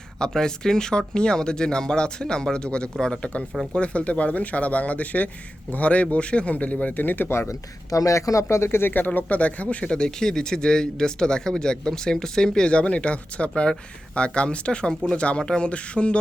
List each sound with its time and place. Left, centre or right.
0.2 s speech: centre
3.8 s speech: left
8.6 s speech: left
8.9 s speech: left
9.8 s speech: left